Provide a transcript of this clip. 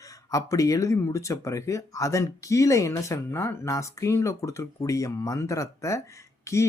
அப்படி எழுதி முடித்த பிறகு அதன் கீழே என்ன செய்யணும்னா, நான் ஸ்க்ரீனில் கொடுத்துருக்கக்கூடிய மந்திரத்தை கீழே.